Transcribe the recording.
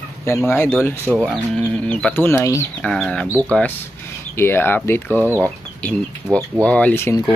Yan mga idol, so ang patunay, bukas i-update ko, wawalisin ko.